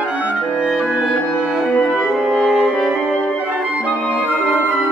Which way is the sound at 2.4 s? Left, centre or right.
Centre.